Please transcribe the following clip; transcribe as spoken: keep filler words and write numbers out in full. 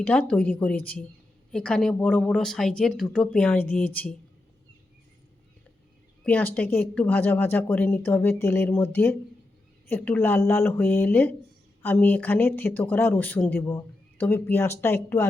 এটা তৈরি করেছি। এখানে বড় বড় সাইজের দুটো পেঁয়াজ দিয়েছি। পেঁয়াজটাকে একটু ভাজা ভাজা করে নিতে হবে তেলের মধ্যে। একটু লাল লাল হয়ে এলে আমি এখানে থেতো করা রসুন দেব। তবে পেঁয়াজটা একটু।